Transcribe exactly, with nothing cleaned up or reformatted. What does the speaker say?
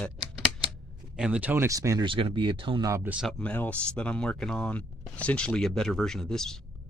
And the tone expander is gonna be a tone knob to something else that I'm working on. Essentially a better version of this.